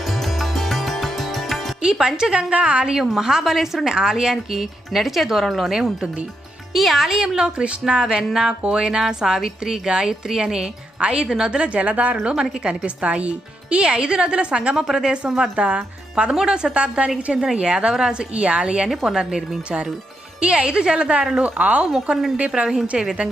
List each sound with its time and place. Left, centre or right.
0.0 s music: centre
1.8 s a woman's voice: centre
2.5 s a woman's voice: right
2.8 s a woman's voice: centre
5.7 s a woman's voice: centre
7.6 s a woman's voice: right
12.1 s a woman's voice: centre
12.4 s a woman's voice: right
18.9 s a woman's voice: centre
20.4 s a woman's voice: right